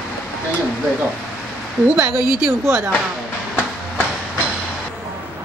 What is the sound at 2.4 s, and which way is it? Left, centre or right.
Speech, right.